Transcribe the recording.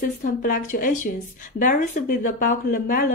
System fluctuations varies with the bulk lamellar.